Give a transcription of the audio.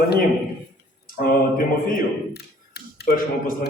Посланні Тимофію, першому посланні.